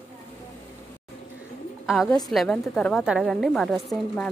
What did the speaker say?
August 11th తర్వాత అడగండి మా డ్రెస్ ఏంటి మేడం.